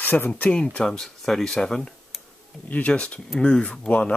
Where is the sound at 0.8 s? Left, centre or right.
Centre.